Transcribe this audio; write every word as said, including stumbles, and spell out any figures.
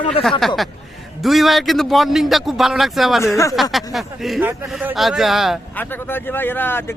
দুই ভাইয়ের কিন্তু বন্ডিংটা খুব ভালো লাগছে আমাদের। আচ্ছা, হ্যাঁ। একটা কথা হচ্ছে ভাই, এরা।